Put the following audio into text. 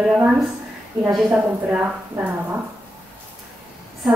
Abans i n'hagis de comprar de nova.